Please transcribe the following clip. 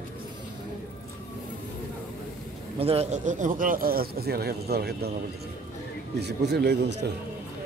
Manda, enfocar hacia la gente, toda la gente dando vueltas. Y si es posible, ahí donde está.